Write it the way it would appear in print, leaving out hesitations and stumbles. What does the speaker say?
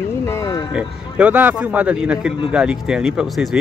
Né? É. Eu vou dar uma filmada ali naquele lugar ali que tem ali pra vocês verem.